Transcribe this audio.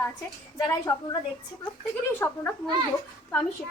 আছে, যারা এই স্বপ্নটা দেখছে, প্রত্যেকেরই এই স্বপ্নটা পূরণ হোক। তো আমি সেটা।